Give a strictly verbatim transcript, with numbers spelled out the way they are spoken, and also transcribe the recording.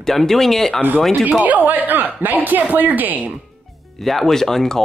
I'm doing it. I'm going to call. You know what? Uh, now you can't play your game. That was uncalled.